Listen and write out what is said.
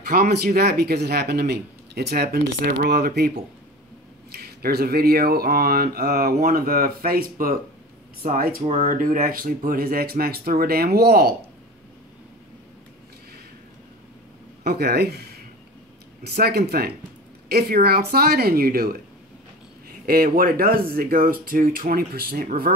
Promise you that because it happened to me. It's happened to several other people. There's a video on one of the Facebook sites where a dude actually put his XMAX through a damn wall. Okay. Second thing, if you're outside and you do it, what it does is it goes to 20% reverse.